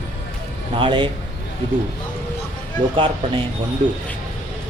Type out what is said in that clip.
ನಾಳೆ ಇದು ಲೋಕಾರ್ಪಣೆಗೊಂಡು.